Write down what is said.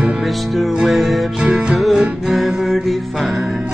Mr. Webster could never define.